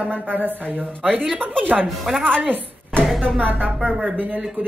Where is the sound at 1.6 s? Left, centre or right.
Right.